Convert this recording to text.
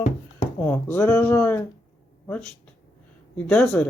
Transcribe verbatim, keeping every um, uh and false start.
О, заряджає. Бачите? Йде заряд.